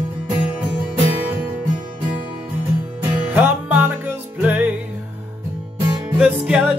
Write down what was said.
Harmonicas play, the skeleton.